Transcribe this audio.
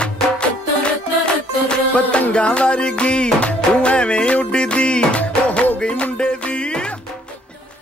पतंगां वर्गी तू ऐवें उड़दी, ओ हो गई मुंडे दी।